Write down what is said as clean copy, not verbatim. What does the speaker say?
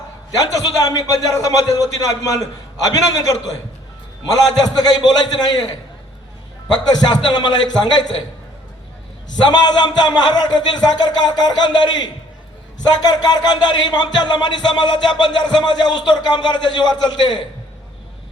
त्यांचं सुद्धा आम्ही बंजारा समाजाच्या वतीनं अभिनंदन करतोय. मला जास्त काही बोलायचं नाही आहे, फक्त शासनाला मला एक सांगायचं आहे. समाज आमचा महाराष्ट्रातील साखर कारखानदारी ही आमच्या लमानी समाजाच्या, बंजारा समाजाच्या ऊसतोड कामगाराच्या जीवावर चालते.